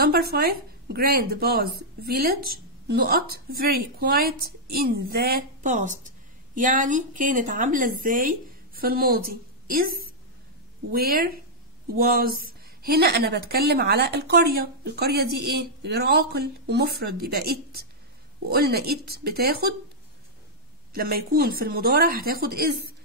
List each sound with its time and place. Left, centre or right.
0.0 s a woman's voice: right
20.9 s a woman's voice: right